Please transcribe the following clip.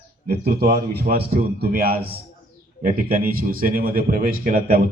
नेतृत्वावर विश्वास ठेवून तुम्ही आज या ठिकाणी शिवसेनेमध्ये प्रवेश केला, त्याबद्दल.